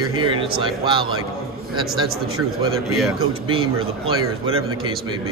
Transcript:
You're here and it's like, wow, like that's the truth, whether it be Coach Beam or the players, whatever the case may be.